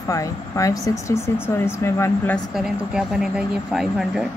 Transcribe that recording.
5, 566 और इसमें 1 प्लस करें तो क्या बनेगा ये 500।